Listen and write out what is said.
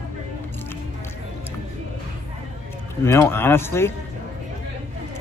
You know, honestly,